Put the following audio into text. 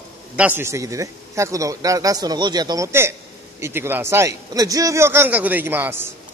ダッシュしてきてね、100のラストの50やと思っていってください。で、10秒間隔でいきます。